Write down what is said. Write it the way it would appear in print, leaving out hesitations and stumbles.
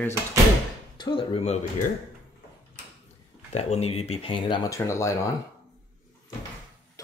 There's a toilet room over here that will need to be painted. I'm gonna turn the light on.